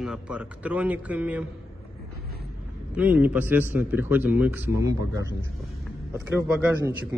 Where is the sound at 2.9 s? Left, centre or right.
Centre.